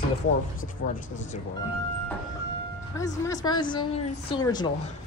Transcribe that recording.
The 4 6400, 64 1. My surprise is still original.